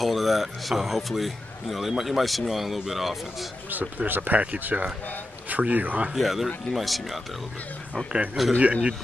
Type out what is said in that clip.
Hold of that. So hopefully, you know, you might see me on a little bit of offense. So there's a package for you, huh? Yeah, you might see me out there a little bit. Okay, and you